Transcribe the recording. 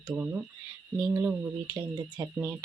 தோணும். நீங்களும் உங்கள் வீட்டில் இந்த சட்னியை.